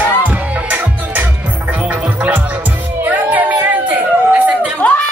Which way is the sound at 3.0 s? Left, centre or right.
Right.